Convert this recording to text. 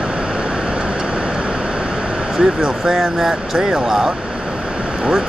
See if he'll fan that tail out. Work.